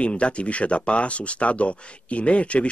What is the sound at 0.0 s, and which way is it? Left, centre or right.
Speech, left.